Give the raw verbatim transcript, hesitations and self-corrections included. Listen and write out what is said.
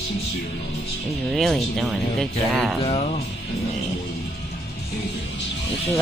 Sincere and honest. He's really doing a good Okay, job. Del? More than anything else. You see.